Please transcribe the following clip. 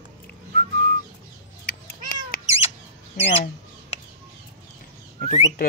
Miau. Itu putra.